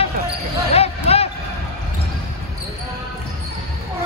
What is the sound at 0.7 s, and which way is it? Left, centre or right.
Basketball bounce, centre.